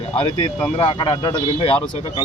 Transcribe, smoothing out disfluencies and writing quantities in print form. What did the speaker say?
ಆ ರೀತಿ ಇತ್ತಂದ್ರೆ ಆ ಕಡೆ ಅಡ್ಡಾಡೋದ್ರಿಂದ ಯಾರು ಸಹಿತ.